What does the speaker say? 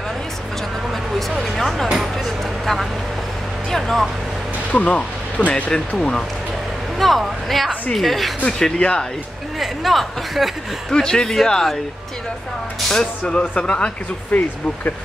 Io sto facendo come lui, solo che mio nonno aveva più di 80 anni. Io no. Tu no, tu ne hai 31. No, neanche. Sì, tu ce li hai. No. Tu ce li hai. Tutti lo sanno. Adesso lo saprà anche su Facebook.